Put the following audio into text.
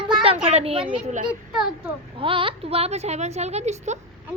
बुद्धांकडे नेईन मी तुला. दिसतो तो. हा, तू बाबासाहेबांसारखा दिसतो.